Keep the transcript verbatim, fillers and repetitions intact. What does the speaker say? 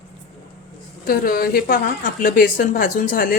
तर हे पहा, आपलं बेसन भाजून झाले.